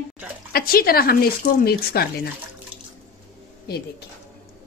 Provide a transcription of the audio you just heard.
अच्छी तरह हमने इसको मिक्स कर लेना है। ये देखिए।